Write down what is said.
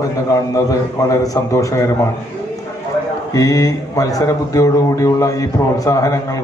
എന്ന് കാണുന്നത് വളരെ സന്തോഷകരമാണ്. ഈ മത്സരബുദ്ധിയോടുകൂടിയുള്ള ഈ പ്രോത്സാഹനങ്ങൾ.